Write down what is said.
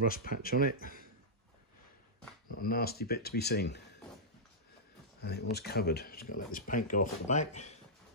Rust patch on it. Not a nasty bit to be seen. And it was covered. Just got to let this paint go off at the back.